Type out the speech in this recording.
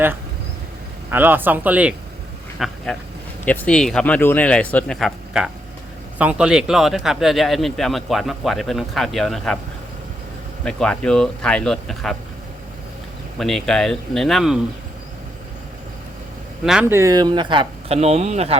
อ่ะรอซองตัวเลข อ่ะ FC ครับมาดูในไลฟ์สดนะครับกะ ซองตัวเลขรอนะครับเดี๋ยวแอดมินไปเอามากวาดให้เพิ่นข้าวเดียวนะครับ ไปกวาดอยู่ท้ายรถนะครับ วันนี้ก็แนะนำ น้ำดื่มนะครับ ขนมนะครับ